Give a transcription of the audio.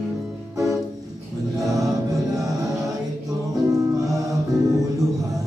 Wala pala itong makabuluhan.